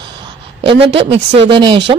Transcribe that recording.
എന്നിട്ട് മിക്സ് ചെയ്തതിന് ശേഷം